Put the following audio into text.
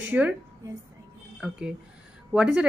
Sure? Yes, I can. Okay. What is the